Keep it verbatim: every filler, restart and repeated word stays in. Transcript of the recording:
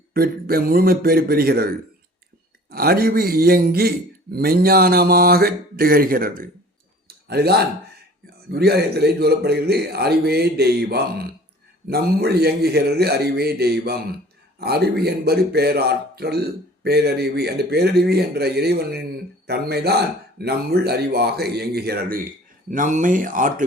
முழுமை பேறு பெறுகிறது. அறிவு இயங்கி மெஞ்ஞானமாக திகழ்கிறது. அதுதான் துரியாதீதத்திலே சொல்லப்படுகிறது, அறிவே தெய்வம். நம்முள் இயங்குகிறது அறிவே தெய்வம். அறிவு என்பது பேராற்றல், பேரறிவு. அந்த பேரறிவு என்ற இறைவனின் தன்மைதான் நம்முள் அறிவாக இயங்குகிறது, நம்மை ஆற்று.